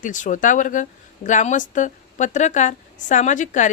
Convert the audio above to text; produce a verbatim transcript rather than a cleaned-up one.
श्रोतावर्ग, ग्रामस्थ, पत्रकार, सामाजिक कार्य.